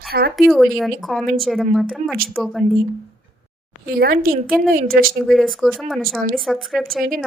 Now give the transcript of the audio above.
Happy Holi అని comment చేయడం మాత్రం మర్చిపోకండి. ఇలాంటి ఇంకెన్నో ఇంట్రెస్టింగ్ వీడియోస్ కోసం మన ఛానల్ని సబ్స్క్రైబ్ చేయండి.